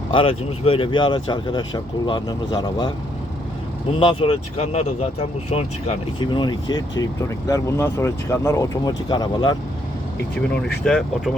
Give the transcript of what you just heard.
Aracımız böyle bir araç arkadaşlar, kullandığımız araba. Bundan sonra çıkanlar da zaten bu son çıkan 2012 Triptonikler. Bundan sonra çıkanlar otomatik arabalar. 2013'te otomatik.